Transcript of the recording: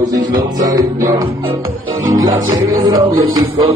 Noca i dnia. Dla ciebie zrobię wszystko.